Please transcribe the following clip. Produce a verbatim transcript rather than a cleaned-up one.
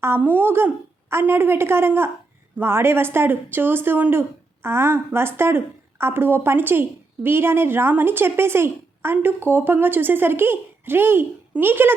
అమోఘం అన్నాడు వెటకారంగా. వాడే వస్తాడు, చూస్తూ ఉండు. ఆ వస్తాడు, అప్పుడు ఓ పని చెయ్యి, వీరానే రామని చెప్పేసేయ్ అంటూ కోపంగా చూసేసరికి, రేయ్ నీకెలా